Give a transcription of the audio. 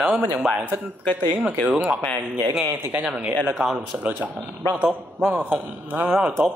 Nếu với những bạn thích cái tiếng mà kiểu ngọt ngào dễ nghe thì cá nhân mình nghĩ Elecom là một sự lựa chọn rất là tốt, nó rất là tốt.